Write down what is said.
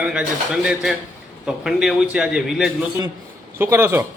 કારણ કે આજે સન્ડે છે તો ફંડે હોય છે. આજે વિલેજ નહોતું. શું કરો છો?